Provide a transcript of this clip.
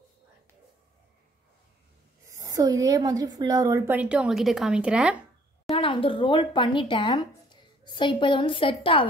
So இதே மாதிரி ஃபுல்லாக ரோல் பண்ணிவிட்டு உங்கள்கிட்ட காமிக்கிறேன். நான் வந்து ரோல் பண்ணிட்டேன். ஸோ இப்போ இதை வந்து செட் ஆகல.